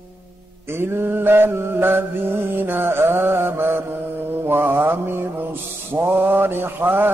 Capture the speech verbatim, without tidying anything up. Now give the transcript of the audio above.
إِلَّا الَّذِينَ آمَنُوا وَعَمِلُوا الصَّالِحَاتِ.